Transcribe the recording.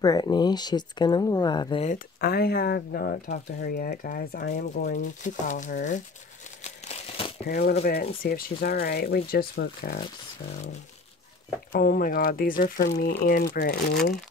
Brittany. She's going to love it. I have not talked to her yet, guys. I am going to call her here in a little bit and see if she's all right. We just woke up, so. Oh my God, these are for me and Brittany.